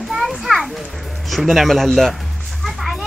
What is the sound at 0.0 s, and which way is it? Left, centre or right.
Children playing, centre.